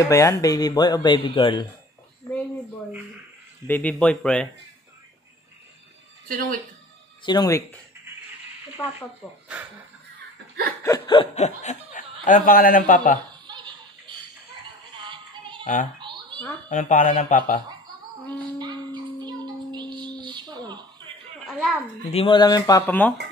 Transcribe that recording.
Ba yan? Baby boy o baby girl? Baby boy. Baby boy, pre. Sinong week? Sinong week? Si Papa po. Anong pangalan ng papa? Ha? Ha? Anong pangalan ng papa? Ko alam. Alam. Hindi mo alam yung papa mo?